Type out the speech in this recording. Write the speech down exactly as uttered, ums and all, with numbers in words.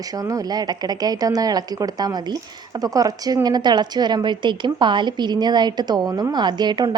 ആവശ്യമൊന്നുമില്ല, ഇടയ്ക്കിടയ്ക്കായിട്ടൊന്ന് ഇളക്കി കൊടുത്താൽ മതി. അപ്പോൾ കുറച്ച് ഇങ്ങനെ തിളച്ച് വരുമ്പോഴത്തേക്കും പാല് പിരിഞ്ഞതായിട്ട് തോന്നും. ആദ്യമായിട്ട്.